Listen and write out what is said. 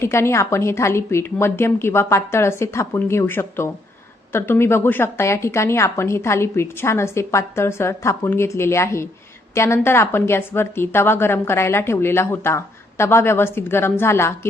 ठिकाणी आपण हे थालीपीठ मध्यम किंवा पातळ असे थापून घेऊ शकतो. तर तुम्ही बघू शकता, या ठिकाणी आपण हे थालीपीठ छान असे पातळसर थापून घेतलेले आहे. त्यानंतर आपण गॅसवरती तवा गरम करायला ठेवलेला होता. तवा व्यवस्थित गरम झाला की